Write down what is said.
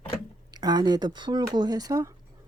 안에도 풀고 해서.